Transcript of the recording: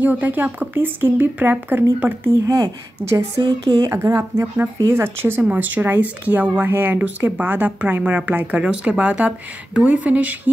ये होता है कि आपको अपनी स्किन भी प्रेप करनी पड़ती है। जैसे कि अगर आपने अपना फेस अच्छे से मॉइस्चराइज किया हुआ है एंड उसके बाद आप प्राइमर अप्लाई कर रहे हैं, उसके बाद आप डूई फिनिश ही।